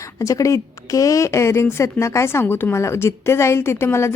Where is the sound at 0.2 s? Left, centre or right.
Left.